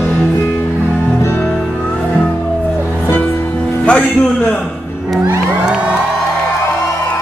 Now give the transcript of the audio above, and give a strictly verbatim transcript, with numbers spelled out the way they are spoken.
How you doing now?